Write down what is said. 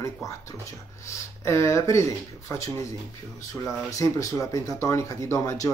4, cioè. Per esempio, faccio un esempio, sempre sulla pentatonica di Do maggiore.